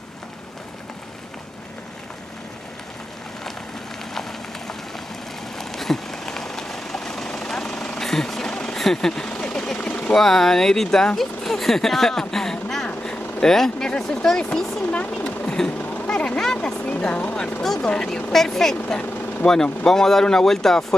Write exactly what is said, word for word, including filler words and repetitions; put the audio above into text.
Buah, negrita. No, para nada. ¿Eh? ¿Me resultó difícil, mami? No. Para nada, Seba. No, al Todo contrario, perfecto. Bueno, vamos a dar una vuelta afuera.